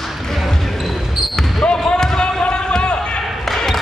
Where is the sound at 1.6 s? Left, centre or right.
Left.